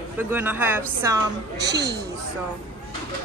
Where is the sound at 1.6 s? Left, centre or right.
Right.